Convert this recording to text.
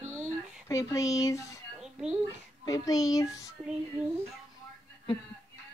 Pretty please. Pretty please.